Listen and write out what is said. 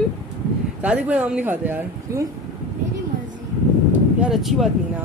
सादिक भाई आम नहीं खाते यार, क्यों? मेरी मर्जी। यार अच्छी बात नहीं ना।